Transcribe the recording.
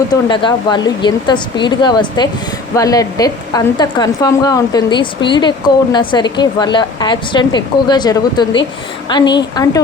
ఉండగా వాళ్ళు ఎంత స్పీడ్గా వస్తే వాళ్ళ డెత్ అంత కన్ఫామ్గా ఉంటుంది. స్పీడ్ ఎక్కువ ఉన్నసరికి వాళ్ళ యాక్సిడెంట్ ఎక్కువగా జరుగుతుంది అని అంటూ.